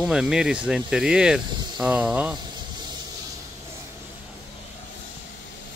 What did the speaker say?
Gume, miris za interijer. Aha.